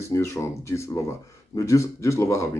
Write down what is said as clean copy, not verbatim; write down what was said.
News from Gistlover. No, Gistlover have been